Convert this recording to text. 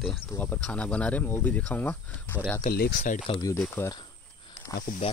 तो वहाँ पर खाना बना रहे हैं, मैं वो भी दिखाऊंगा। और यहाँ का लेक साइड का व्यू देखो यार, आपको बैक।